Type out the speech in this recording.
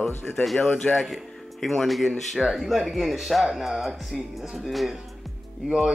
It's that yellow jacket. He wanted to get in the shot. You like to get in the shot now. I can see. That's what it is. You always.